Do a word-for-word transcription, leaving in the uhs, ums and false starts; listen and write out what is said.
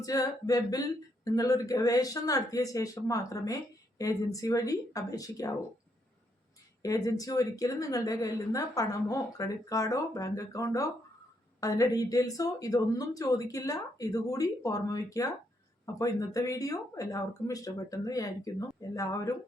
വെബിൽ നിങ്ങളൊരു ഗവേഷണം നടത്തിയ ശേഷം മാത്രമേ ഏജൻസി വഴി അപേക്ഷിക്കാവൂ. ഏജൻസി ഒരിക്കലും നിങ്ങളുടെ കയ്യിൽ നിന്ന് പണമോ ക്രെഡിറ്റ് കാർഡോ ബാങ്ക് അക്കൗണ്ടോ അതിന്റെ ഡീറ്റെയിൽസോ ഇതൊന്നും ചോദിക്കില്ല. ഇതുകൂടി ഓർമ്മ വയ്ക്കുക. അപ്പോൾ ഇന്നത്തെ വീഡിയോ എല്ലാവർക്കും ഇഷ്ടപ്പെട്ടെന്ന് വിചാരിക്കുന്നു. എല്ലാവരും.